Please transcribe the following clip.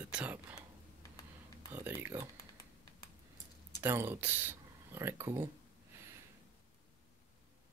The top. Oh, there you go. Downloads. All right, cool.